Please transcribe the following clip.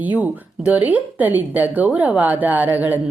ದೊರೆಯುತ್ತಲಿದ್ದ ಗೌರವಾದರಗಳನ್ನು.